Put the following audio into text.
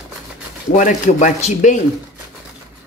Agora que eu bati bem,